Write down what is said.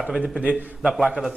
Vai depender da placa da